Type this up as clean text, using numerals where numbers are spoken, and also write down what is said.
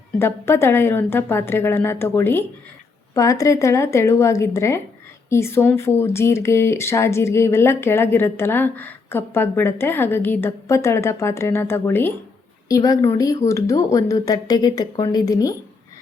ದಪ್ಪ ತಳ ಇರುವಂಥ ಪಾತ್ರೆಗಳನ್ನು ತಗೊಳ್ಳಿ. ಪಾತ್ರೆ ತಳ ತೆಳುವಾಗಿದ್ದರೆ ಈ ಸೋಂಪು, ಜೀರಿಗೆ, ಜೀರಿಗೆ ಇವೆಲ್ಲ ಕೆಳಗಿರುತ್ತಲ್ಲ, ಕಪ್ಪಾಗಿಬಿಡುತ್ತೆ. ಹಾಗಾಗಿ ದಪ್ಪ ತಳದ ಪಾತ್ರೆನ ತಗೊಳ್ಳಿ. ಇವಾಗ ನೋಡಿ, ಹುರಿದು ಒಂದು ತಟ್ಟೆಗೆ ತೆಕ್ಕೊಂಡಿದ್ದೀನಿ.